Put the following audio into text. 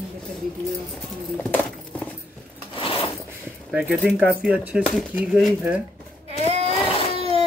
Packaging काफ़ी अच्छे से की गई है।